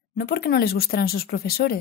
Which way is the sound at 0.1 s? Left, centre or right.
Left.